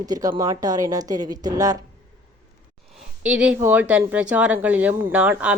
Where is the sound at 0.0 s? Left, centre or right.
Centre.